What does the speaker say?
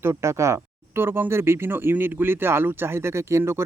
টাকা। উত্তরবঙ্গের বিভিন্ন ইউনিটগুলিতে আলুর চাহিদাকে কেন্দ্র করে।